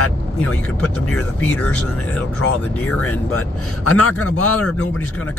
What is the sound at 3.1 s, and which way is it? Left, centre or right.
A man's voice, left.